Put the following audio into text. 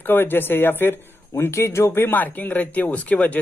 वजह से या फिर उनकी जो भी मार्किंग रहती है उसकी वजह।